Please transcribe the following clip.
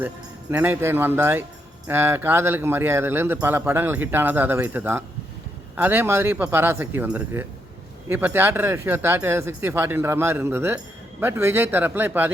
நினைத்தேன் வந்தாய், காதலுக்கு மரியாதையிலேருந்து பல படங்கள் ஹிட்டானது அதை வைத்து தான். அதே மாதிரி இப்போ பராசக்தி வந்திருக்கு. இப்போ தியேட்டர் ரேஷியோ 60-40ன்ற மாதிரி இருந்தது. பட் விஜய் தரப்பில் இப்போ.